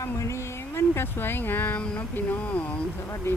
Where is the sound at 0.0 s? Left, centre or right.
Left.